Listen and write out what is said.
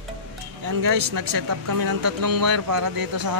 Yan guys, nag-set up kami ng tatlong wire para dito sa